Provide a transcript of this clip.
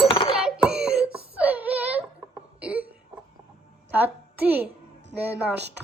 Свет. А ти не наш.